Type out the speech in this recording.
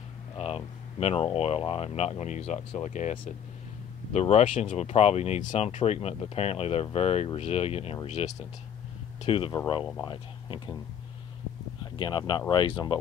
Mineral oil. I'm not going to use oxalic acid. The Russians would probably need some treatment, but apparently they're very resilient and resistant to the varroa mite and can, again, I've not raised them, but